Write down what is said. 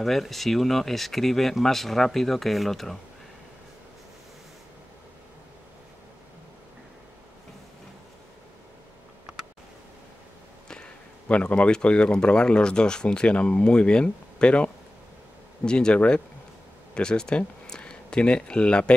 Ver si uno escribe más rápido que el otro. Bueno, como habéis podido comprobar, los dos funcionan muy bien, pero Gingerbread, que es este, tiene la P.